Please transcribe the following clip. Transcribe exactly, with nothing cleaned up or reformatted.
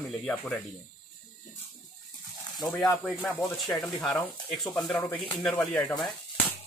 मिलेगी आपको रेडी में। लो भैया आपको एक मैं बहुत अच्छी आइटम दिखा रहा हूँ, एक सौ पंद्रह रुपए की इनर वाली आइटम है।